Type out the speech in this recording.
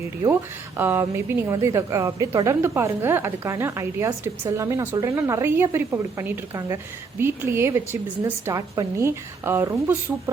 Video. Maybe நீங்கள் வந்து இதை அப்படியே தொடர்ந்து பாருங்கள். அதுக்கான ஐடியாஸ், டிப்ஸ் எல்லாமே நான் சொல்கிறேன்னா நிறைய பேர் இப்போ அப்படி பண்ணிகிட்டு இருக்காங்க. வீட்லேயே வச்சு பிஸ்னஸ் ஸ்டார்ட் பண்ணி ரொம்ப சூப்பராக.